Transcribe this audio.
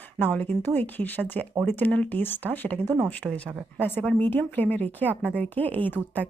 না হলে কিন্তু এই খিরসার যে অরিজিনাল টেস্টটা সেটা কিন্তু নষ্ট হয়ে যাবে। ব্যাস, এবার মিডিয়াম ফ্লেমে রেখে আপনাদেরকে এই দুধটাকে